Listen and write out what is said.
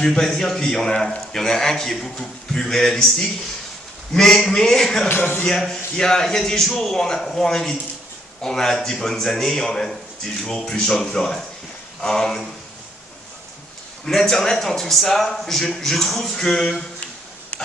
Je vais pas dire qu'il y en a un qui est beaucoup plus réalistique, mais il y a des jours où on a des bonnes années, on a des jours plus jaunes fleurettes. L'Internet dans tout ça, je trouve que